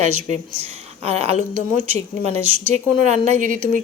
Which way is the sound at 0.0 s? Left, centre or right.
Right.